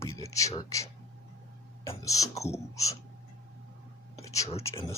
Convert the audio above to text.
Be the church and the schools. The church and the